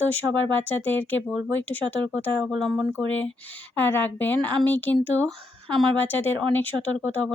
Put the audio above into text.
তো সবার বাচ্চাদেরকে বলবো একটু সতর্কতা অবলম্বন করে রাখবেন। আমি কিন্তু আমার বাচ্চাদের অনেক সতর্কতা।